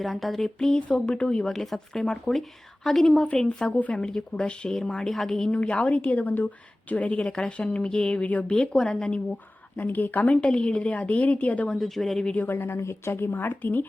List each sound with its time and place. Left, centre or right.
0.0 s speech: centre
1.5 s speech: centre
3.7 s a woman's voice: left
3.9 s speech: centre
5.5 s a woman's voice: left
6.9 s a woman's voice: left
9.7 s speech: left
10.3 s a woman's voice: centre
11.8 s speech: centre
12.5 s a woman's voice: left